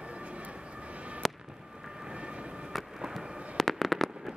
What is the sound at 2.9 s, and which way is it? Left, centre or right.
Fireworks, centre.